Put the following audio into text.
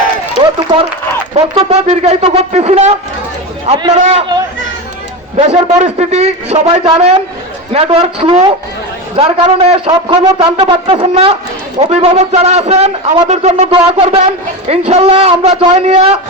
তো বক্তব্য দীর্ঘায়িত করতেছি না। আপনারা দেশের পরিস্থিতি সবাই জানেন, নেটওয়ার্ক স্লো, যার কারণে সব খবর জানতে পারতেছেন না। অভিভাবক যারা আছেন আমাদের জন্য দোয়া করবেন, ইনশাল্লাহ আমরা জয় নিয়ে।